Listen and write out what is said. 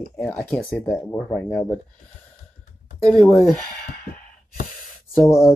And I can't say that word right now, but anyway, so